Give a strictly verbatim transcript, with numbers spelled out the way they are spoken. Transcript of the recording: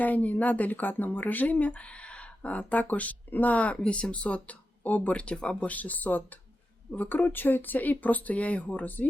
На делікатному режимі, також на вісімсот обертів або шістсот викручується, і просто я його розвію.